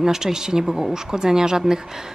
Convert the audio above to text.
Na szczęście nie było uszkodzenia żadnych.